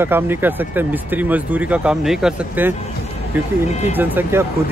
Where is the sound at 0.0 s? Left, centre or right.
Centre.